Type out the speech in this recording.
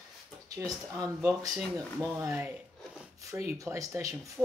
Just unboxing my free PlayStation 4.